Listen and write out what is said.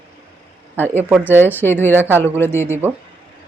আর এ পর্যায়ে সেই ধুয়ে রাখা আলুগুলো দিয়ে দিব।